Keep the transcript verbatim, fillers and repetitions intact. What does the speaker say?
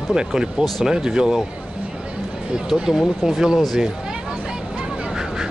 Bonecão de posto, né? De violão. E todo mundo com um violãozinho.